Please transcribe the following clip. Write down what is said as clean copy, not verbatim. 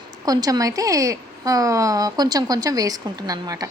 కొంచెం అయితే కొంచెం కొంచెం వేసుకుంటున్నాను అనమాట.